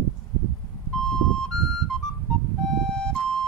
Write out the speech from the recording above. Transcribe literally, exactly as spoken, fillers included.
(no speech)